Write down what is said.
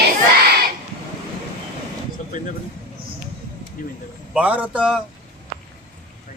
ಸ್ವಲ್ಪ ಹಿಂದೆ ಬನ್ನಿ, ನೀವು ಹಿಂದೆ ಬನ್ನಿ. ಭಾರತ.